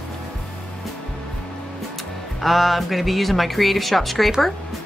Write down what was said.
I'm going to be using my Creative Shop scraper.